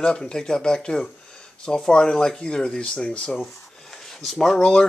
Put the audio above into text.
Up and take that back too. So far I didn't like either of these things. So the SmartRoller